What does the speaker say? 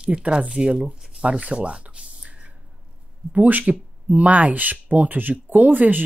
E trazê-lo para o seu lado. Busque mais pontos de